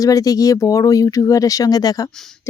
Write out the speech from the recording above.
রাজবাড়িতে গিয়ে বড় ইউটিউবারের সঙ্গে দেখা। তো।